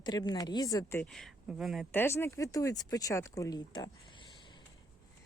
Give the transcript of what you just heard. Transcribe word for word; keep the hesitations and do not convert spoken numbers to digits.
Потрібно різати, вони теж не квітують з початку літа.